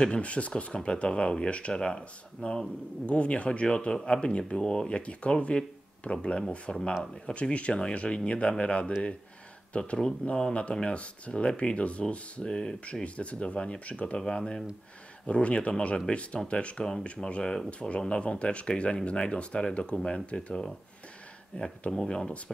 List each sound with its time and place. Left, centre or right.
0.0 s speech: left
13.0 s speech: left
14.1 s speech: centre
21.9 s speech: centre